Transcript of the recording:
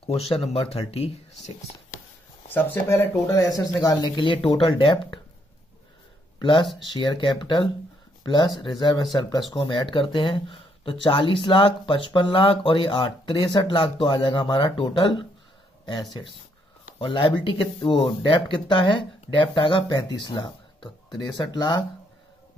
Question number 36, सबसे पहले total assets निकालने के लिए total dept plus share capital plus reserve and surplus को हम ऐड करते हैं, तो 40 लाख, 55 लाख और ये 8, 63 लाख तो आ जाएगा हमारा टोटल एसेट्स। और लाइबिलिटी वो डेप्ट कितना है, डेप्ट आएगा 35 लाख, तो 63 लाख।